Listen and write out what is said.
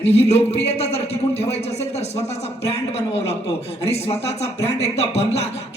आणि ही लोकप्रियता जर टिकून ठेवायची असेल तर स्वतःचा ब्रँड बनवावा लागतो आणि स्वतःचा ब्रँड एकदा बनला.